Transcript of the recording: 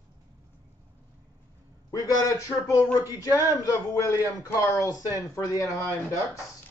We've got a triple rookie gems of William Karlsson for the Anaheim Ducks.